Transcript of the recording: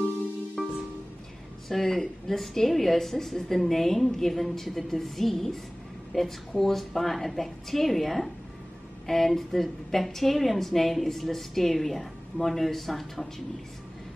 So listeriosis is the name given to the disease that's caused by a bacteria, and the bacterium's name is Listeria monocytogenes.